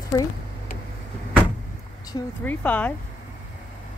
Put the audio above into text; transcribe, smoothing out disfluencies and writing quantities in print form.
3 235.